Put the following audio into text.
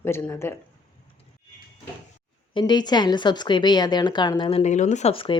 വരുന്നത്. എന്റെ ഈ ചാനൽ സബ്സ്ക്രൈബ് ചെയ്യാതെയാണ് കാണുന്നതെന്നുണ്ടെങ്കിൽ ഒന്ന് സബ്സ്ക്രൈബ്.